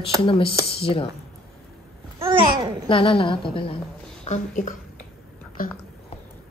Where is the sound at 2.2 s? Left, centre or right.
Centre.